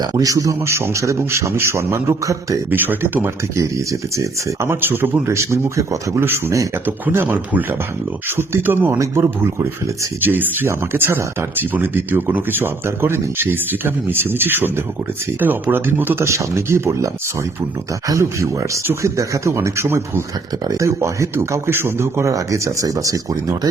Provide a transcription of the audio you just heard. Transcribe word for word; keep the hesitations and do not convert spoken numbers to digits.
উনি শুধু আমার সংসার এবং স্বামীর সম্মান রক্ষার্থে বিষয়টি তোমার থেকে এড়িয়ে যেতে চেয়েছে। আমার ছোট বোন রেশমির মুখে কথাগুলো শুনে এতক্ষণে আমার ভুলটা ভাঙলো। সত্যি তো আমি অনেক বড় ভুল করে ফেলেছি। যে স্ত্রী আমাকে ছাড়া তার জীবনে দ্বিতীয় কোনো কিছু আবদার করেনি, সেই স্ত্রীকে আমি মিছিমিছি সন্দেহ করেছি। তাই অপরাধীর মতো তার সামনে গিয়ে বললাম, সরি পূর্ণতা। হ্যালো ভিউয়ার্স, চোখের দেখাতেও অনেক সময় ভুল থাকতে পারে, তাই অহেতু কাউকে সন্দেহ করার আগে যাচাই বাছাই করে নেওয়াটাই।